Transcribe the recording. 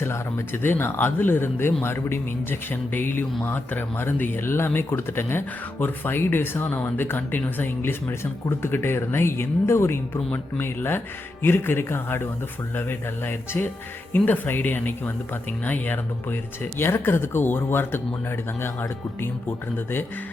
ஆரம்பிச்சது. நான் அதிலிருந்து மறுபடியும் இன்ஜெக்ஷன், டெய்லியும் மாத்திரை, மருந்து எல்லாமே கொடுத்துட்டேங்க. ஒரு 5 டேஸாக நான் வந்து கண்டினியூஸாக இங்கிலீஷ் மெடிசன் கொடுத்துக்கிட்டே இருந்தேன். எந்த ஒரு இம்ப்ரூவ்மெண்ட்டுமே இல்லை. இருக்க இருக்க ஆடு வந்து ஃபுல்லாகவே டல் ஆயிடுச்சு. இந்த ஃப்ரைடே அன்னைக்கு வந்து பார்த்திங்கன்னா இறந்தும் போயிருச்சு. இறக்குறதுக்கு ஒரு வாரத்துக்கு முன்னாடி தாங்க ஆடு குட்டியும் போட்டிருந்தது.